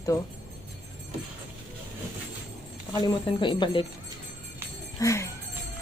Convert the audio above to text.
Ito. Nakalimutan ko ibalik. Ay.